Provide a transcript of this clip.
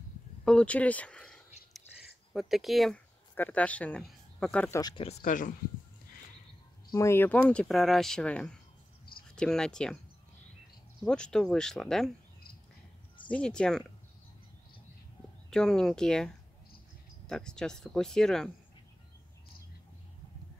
Получились вот такие картошины. По картошке расскажу. Мы ее, помните, проращивали в темноте. Вот что вышло, да? Видите, темненькие. Так, сейчас сфокусируем.